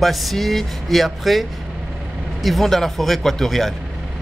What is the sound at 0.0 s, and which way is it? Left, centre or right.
Speech, centre.